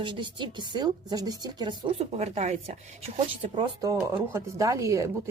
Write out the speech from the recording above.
Завжди стільки сил, завжди стільки ресурсу повертається, що хочеться просто рухатись далі, бути.